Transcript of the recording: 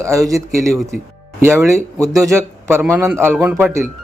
आयोजित केली होती. यावेळी उद्योजक परमानंद आलगोंड पाटील.